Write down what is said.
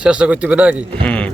চেষ্টা করতে হবে নাকি? হুম।